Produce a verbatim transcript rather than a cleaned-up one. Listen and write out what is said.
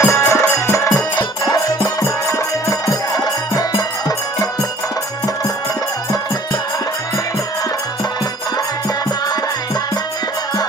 (no speech)